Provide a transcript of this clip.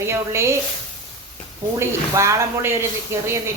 ചെറിയ ഉള്ളി, പുളി, വാളംപുളി ഒരു ചെറിയ.